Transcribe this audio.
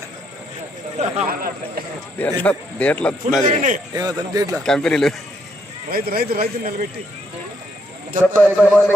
డేట్లు వస్తున్నది. ఏమవుతుంది డేట్లా? కంపెనీలు. రైతు నిలబెట్టి. జత యజమాని.